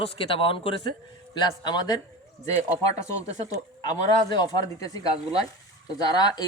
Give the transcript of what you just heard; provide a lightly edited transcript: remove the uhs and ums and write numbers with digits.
ক্রেতা বহন করেছে। প্লাস আমাদের যে অফারটা চলতেছে, তো আমরা যে অফার দিতেছি গাছগুলায়, তো যারা এই